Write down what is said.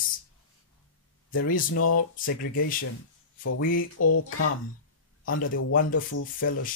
There is no segregation, for we all come under the wonderful fellowship.